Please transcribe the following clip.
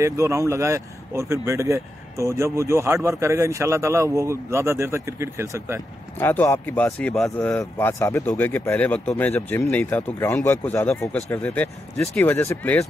एक दो राउंड लगाए और फिर बैठ गए। तो जब वो जो हार्ड वर्क करेगा इंशाअल्लाह ताला वो ज़्यादा देर तक क्रिकेट खेल सकता है। हाँ, तो आपकी बात से ये बात साबित हो गई कि पहले वक्तों में जब जिम नहीं था तो ग्राउंड वर्क को ज़्यादा फोकस करते थे, जिसकी वजह से प्लेयर्स।